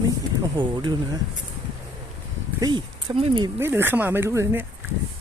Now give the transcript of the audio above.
โอ้โห ดูนะ เฮ้ย ถ้าไม่มีไม่เดินเข้ามาไม่รู้เลยเนี่ย